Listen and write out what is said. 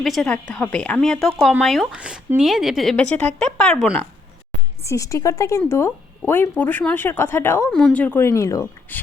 বেঁচে থাকতে হবে, আমি এত কম আয়ু নিয়ে বেঁচে থাকতে পারবো না। সৃষ্টিকর্তা কিন্তু ওই পুরুষ মানুষের কথাটাও মঞ্জুর করে নিল।